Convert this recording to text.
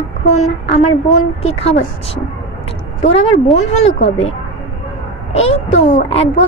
এখন আমার বোনকে খাওয়াচ্ছি। তোর আবার বোন হলো কবে? এই তো এক।